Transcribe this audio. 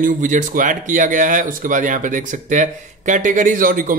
New widgets को add किया गया है। उसके बाद यहाँ पे देख सकते हैं कैटेगरीज और।